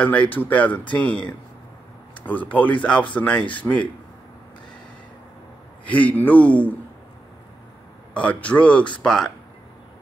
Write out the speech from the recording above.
2008, 2010, it was a police officer named Schmidt. He knew a drug spot.